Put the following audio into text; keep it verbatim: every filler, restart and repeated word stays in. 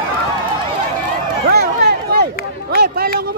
Woi, woi, woi, woi, pelong.